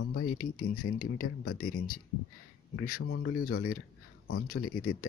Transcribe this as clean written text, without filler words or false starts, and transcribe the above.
লম্বায় এটি 3 সেন্টিমিটার বা 1.5 ইঞ্চি। গ্রীষ্মমন্ডলীয় জলের অঞ্চলে এদের।